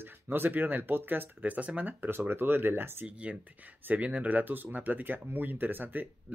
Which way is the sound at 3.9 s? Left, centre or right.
Right.